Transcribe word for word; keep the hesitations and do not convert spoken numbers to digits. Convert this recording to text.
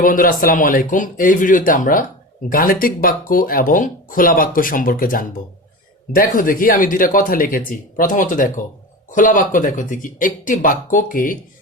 বন্ধুরা, আসসালামু আলাইকুম। এই ভিডিওতে আমরা গাণিতিক বাক্য এবং খোলা বাক্য সম্পর্কে জানব। দেখো দেখি, আমি দুইটা কথা লিখেছি। প্রথমত দেখো, খোলা বাক্য। দেখো দেখি, একটি বাক্যকে।